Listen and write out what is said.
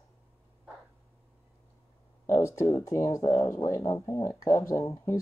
That was two of the teams that I was waiting on payment. Cubs and